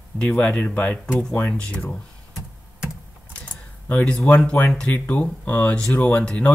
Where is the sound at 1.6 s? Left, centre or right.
Centre.